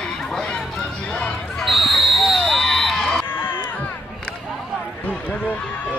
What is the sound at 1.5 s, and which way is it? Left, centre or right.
Basketball bounce, centre.